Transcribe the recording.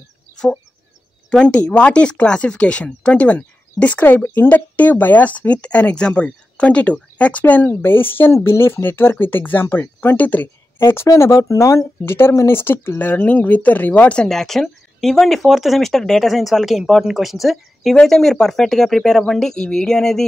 20. What is classification? 21. Describe inductive bias with an example. 22. Explain Bayesian belief network with example. 23. Explain about non deterministic learning with rewards and action. ఇవ్వండి fourth semester data science వాళ్ళకి important questions. ఇవైతే మీరు పర్ఫెక్ట్గా prepare అవ్వండి. ఈ video అనేది.